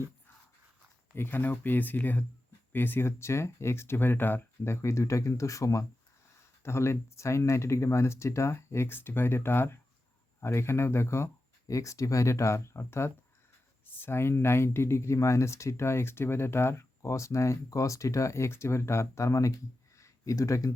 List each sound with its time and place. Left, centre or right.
1.1 s speech: left
6.6 s speech: left
11.7 s speech: left
20.0 s a sound: left